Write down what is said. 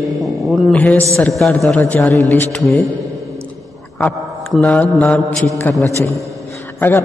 उन्हें सरकार द्वारा जारी लिस्ट में अपना नाम चेक करना चाहिए। अगर।